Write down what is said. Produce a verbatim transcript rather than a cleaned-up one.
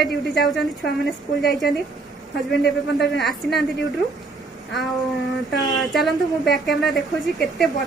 Duty ଯାଉଛନ୍ତି, ଛୁଆମାନେ school ଯାଇଛନ୍ତି, ହଜବେଣ୍ଡ ଏବେ ପର୍ଯ୍ୟନ୍ତ ଆସିନାହାନ୍ତି ଡ୍ୟୁଟିରୁ। ଆଉ ତ ଚାଲନ୍ତୁ, ମୁଁ ବ୍ୟାକ୍ କ୍ୟାମେରା ଦେଖାଉଛି କେତେ।